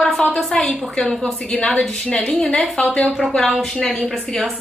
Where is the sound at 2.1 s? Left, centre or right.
Left.